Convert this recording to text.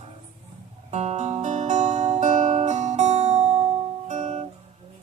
(no speech)